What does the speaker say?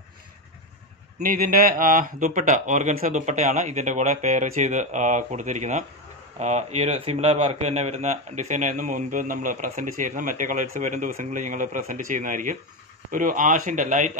ഇനി ഇതിന്റെ ദുപ്പട്ട ഓർഗൻസ ദുപ്പട്ടയാണ് ഇതിന്റെ കൂടെ പെയർ ചെയ്ത് കൊടുത്തിരിക്കുന്നത്. ഈ ഒരു സിമിലർ വർക്ക് തന്നെ വരുന്ന ഡിസൈനായിരുന്നു മുൻപ് നമ്മൾ പ്രസൻറ്റ് ചെയ്യുന്ന. മറ്റേ കളേഴ്സ് വരും ദിവസങ്ങളിൽ ഞങ്ങൾ പ്രസൻറ്റ് ചെയ്യുന്നതായിരിക്കും. ഒരു ആഷിന്റെ ലൈറ്റ്.